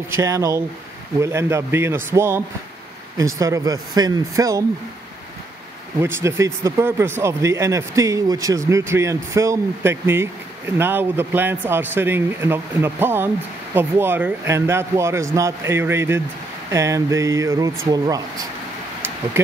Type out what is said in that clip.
Channel will end up being a swamp instead of a thin film, which defeats the purpose of the NFT, which is nutrient film technique. Now the plants are sitting in a pond of water, and that water is not aerated, and the roots will rot. Okay.